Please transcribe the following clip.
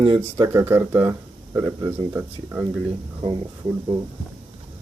Koniec, taka karta reprezentacji Anglii, Home of Football.